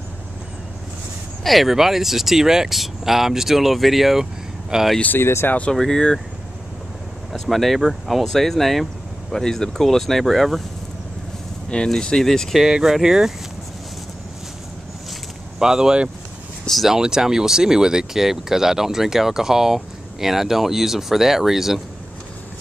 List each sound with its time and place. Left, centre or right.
1.4 s speech: centre
5.2 s speech: left
5.7 s speech: centre
7.3 s speech: centre
11.9 s speech: centre
12.5 s speech: centre
15.6 s speech: centre
16.6 s speech: centre
16.9 s speech: centre